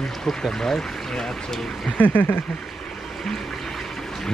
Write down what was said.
Cook them, right? Yeah, absolutely.